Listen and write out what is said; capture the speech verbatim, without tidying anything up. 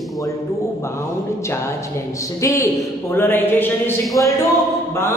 Equal to bound charge density. Polarization is equal to bound.